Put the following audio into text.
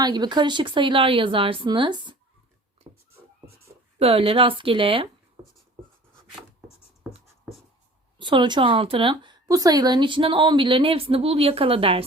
Gibi karışık sayılar yazarsınız. Böyle rastgele. Sonra çoğaltırım. Bu sayıların içinden 11'lerin hepsini bul yakala dersin.